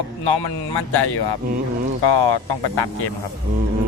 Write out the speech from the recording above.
น้องมันมั่นใจอยู่ครับ ก็ต้องไปตามเกมครับ